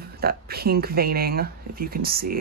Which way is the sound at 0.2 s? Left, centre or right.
Right.